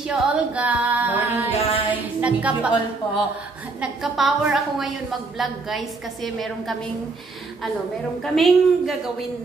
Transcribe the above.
You all, guys. Morning, guys. Meet you all po. Nagka-power ako ngayon mag-vlog, guys, kasi meron kaming gagawin.